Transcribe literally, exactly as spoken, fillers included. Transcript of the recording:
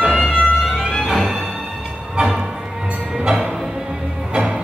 (no speech)